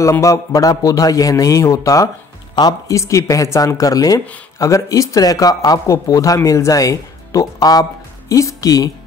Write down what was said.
लंबा बड़ा पौधा यह नहीं होता। आप इसकी पहचान कर लें। अगर इस तरह का आपको पौधा मिल जाए तो आप इसकी